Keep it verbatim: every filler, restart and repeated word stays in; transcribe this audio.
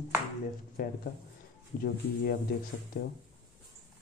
Left पैर का, जो कि ये आप देख सकते हो।